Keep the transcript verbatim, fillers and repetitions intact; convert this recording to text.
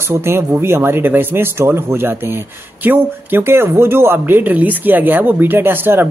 होते हैं वो भी हमारे डिवाइस में इंस्टॉल हो जाते हैं। क्यों? क्योंकि वो जो अपडेट रिलीज किया गया है वो बीटा टेस्टर।